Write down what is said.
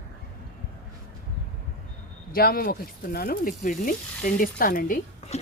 జామ మొక్కకి ఇస్తున్నాను లిక్విడ్ని, 2 ఇస్తానండి.